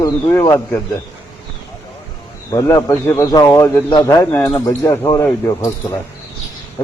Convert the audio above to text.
તું એ વાત કરી દે. ભલે પછી 50 હોય જેટલા થાય ને એને ભજીયા ખવડાવી દો ફર્સ્ટ ક્લાસ.